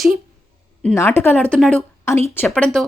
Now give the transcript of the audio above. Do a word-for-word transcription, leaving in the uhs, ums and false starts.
నాటకాలాడుతున్నాడు అని చెప్పడంతో.